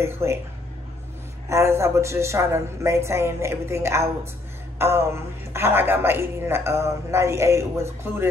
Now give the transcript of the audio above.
Quick. As I was just trying to maintain everything out. How I got my ED98 was